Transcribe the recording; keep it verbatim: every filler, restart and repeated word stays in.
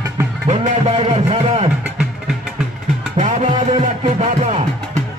Munna tiger शाबाश, क्या बात है लक्की पापा।